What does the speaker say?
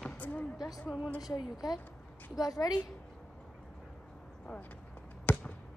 And then that's what I'm gonna show you, okay? You guys ready? Alright.